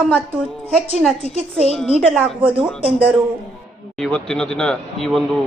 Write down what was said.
ಮತ್ತು ಹೆಚ್ಚಿನ ಚಿಕಿತ್ಸೆ ನೀಡಲಾಗುವುದು ಎಂದರು. ಇವತ್ತಿನ ದಿನ ಈ ಒಂದು.